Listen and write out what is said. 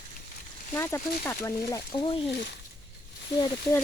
น่าจะเพิ่งตัดวันนี้แหละ โอ้ย เสื้อจะเปื้อน